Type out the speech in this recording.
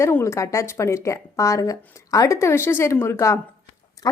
உங்களுக்கு அட்டாச் பண்ணியிருக்கேன், பாருங்கள். அடுத்த விஷயம், சரி முருகா.